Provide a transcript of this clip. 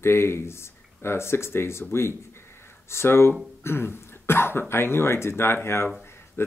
Days, 6 days a week. So I knew I did not have the